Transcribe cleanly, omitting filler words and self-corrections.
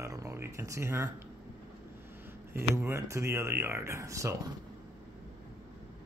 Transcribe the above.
I don't know if you can see her. He went to the other yard. So.